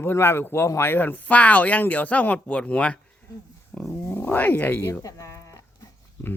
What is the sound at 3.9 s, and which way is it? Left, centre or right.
Speech, left.